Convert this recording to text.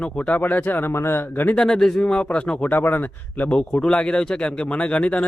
ખોટા પડ્યા છે અને મને ગણિત અને રિઝનિંગમાં પ્રશ્નો ખોટા પડે ને એટલે બહુ ખોટું લાગી રહ્યું છે, કેમ કે મને ગણિત અને